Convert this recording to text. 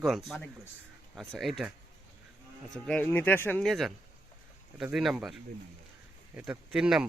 গঞ্জ। মানিকগঞ্জ। আচ্ছা, এইটা। আচ্ছা, নিতে আসেন, নিয়ে যান। এটা 2 নাম্বার। 2 নম্বর। এটা 3 নাম্বার।